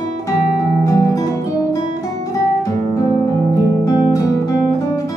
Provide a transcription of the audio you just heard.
(no speech)